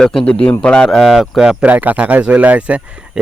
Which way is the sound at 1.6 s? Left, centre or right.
Right.